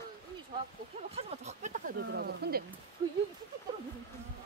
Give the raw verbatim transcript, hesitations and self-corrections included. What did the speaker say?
운이 좋았고 회복하자마자 확 뺐다 하더라고요. 근데 그 여기 뚝뚝 떨어지고.